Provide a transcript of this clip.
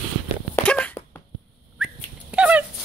Come on. Come on.